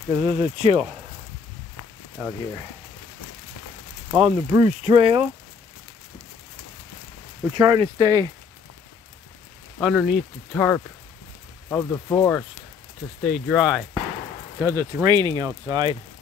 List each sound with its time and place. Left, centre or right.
0.1 s speech: centre
4.1 s speech: centre
7.5 s speech: centre
9.8 s speech: centre